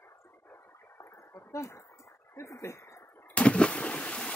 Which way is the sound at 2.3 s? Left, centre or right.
Left.